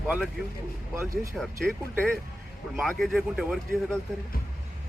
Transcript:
వాళ్ళ డ్యూటీ వాళ్ళు చేశారు. చేయకుంటే ఇప్పుడు మాకే చేయకుంటే ఎవరికి చేయగలుగుతారు?